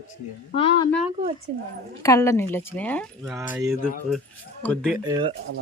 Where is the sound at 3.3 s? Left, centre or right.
Centre.